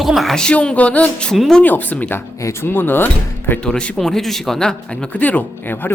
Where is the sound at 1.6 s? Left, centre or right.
Left.